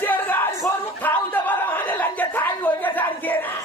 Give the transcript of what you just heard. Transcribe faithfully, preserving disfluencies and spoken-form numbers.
కాలిపోను తాగుతా బలం అని లంచ తాగి వచ్చేసానికేనా?